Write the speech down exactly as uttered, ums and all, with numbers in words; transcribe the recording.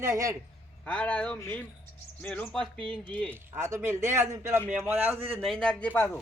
હેડ. હા, રાજો મીમ મેલું પસ પીન જીએ. આ તો મેલ દે, આ પેલા મહેમાન આવશે તે નહીં નાખજે પાછો.